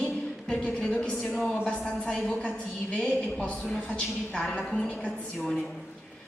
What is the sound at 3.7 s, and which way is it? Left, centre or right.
A woman's voice, centre.